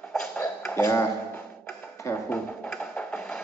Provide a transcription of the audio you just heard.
Yeah, careful.